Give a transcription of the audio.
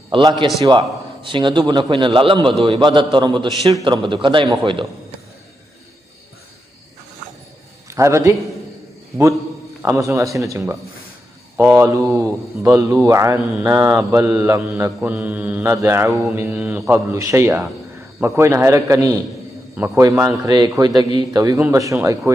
अल्लाह के सिवा सिंग अदुबु नखोइना लालंबदो इबादत तौरंबदो शिर्क तौरंबदो कदाई मखोइदो हाइबदी बुत अमसुंग असिनचिंगबा। क़ालू ضلوا عنا بل لم نكن ندعو من قبل شيئا। मखोइना हायरकनी मखोई मांखरे अखोइदगी तविगुम्बसुंग।